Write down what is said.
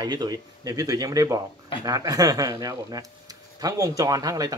พี่ตุ๋ยเนี่ยพี่ตุ๋ยยังไม่ได้บอกนะ นะครับผมนะ ทั้งวงจรทั้งอะไร